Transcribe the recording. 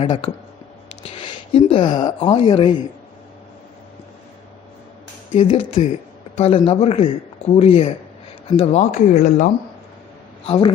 நடக்கும். இந்த ஆயரை எதிர்த்து பல நபர்கள் கூறிய அந்த வாக்குகளெல்லாம் அவர்கள்.